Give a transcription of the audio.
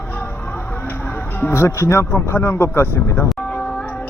무슨 기념품 파는 곳 같습니다.